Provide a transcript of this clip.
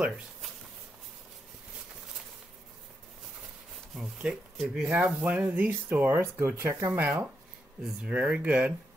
Okay, if you have one of these stores, go check them out. It's very good.